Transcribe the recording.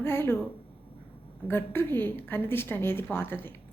కూరగాయలు గట్టుకి కనిదిష్టి అనేది పోతుంది.